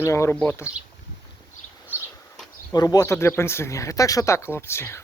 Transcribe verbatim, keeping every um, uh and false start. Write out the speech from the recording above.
Нього робота. Робота для пенсіонерів. Так що так, хлопці.